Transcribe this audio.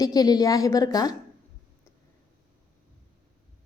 केलेली आहे बरं का.